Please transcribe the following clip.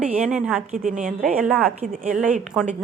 ಏನೇನು ಹಾಕಿದ್ದೀನಿ ಅಂದರೆ ಎಲ್ಲ ಇಟ್ಕೊಂಡಿದ್ದೆ.